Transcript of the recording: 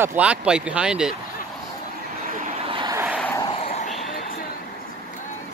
A black bike behind it.